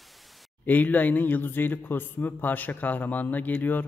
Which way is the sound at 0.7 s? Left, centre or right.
Left.